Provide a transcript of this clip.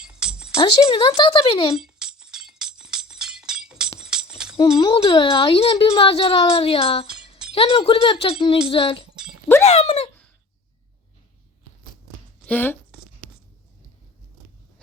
Her şey neden tahta benim? Oğlum ne oluyor ya? Yine bir maceralar ya. Kendime kulüp yapacaktım ne güzel. Bu ne amına? He?